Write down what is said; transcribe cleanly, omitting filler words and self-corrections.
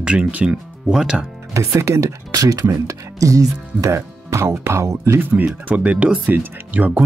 Drinking water. The second treatment is the Pawpaw leaf meal. For the dosage, you are going